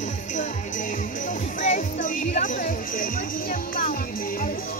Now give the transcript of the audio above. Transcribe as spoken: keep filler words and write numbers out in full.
To si predstav, žirafa je mala, ale.